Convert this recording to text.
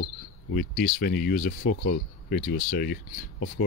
with this when you use a focal reducer. Of course.